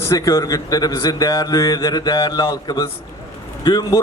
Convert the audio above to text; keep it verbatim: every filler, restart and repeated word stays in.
Meslek örgütlerimizin değerli üyeleri, değerli halkımız. Dün